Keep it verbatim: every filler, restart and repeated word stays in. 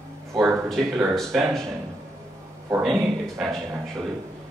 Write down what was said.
For a particular expansion, for any expansion actually,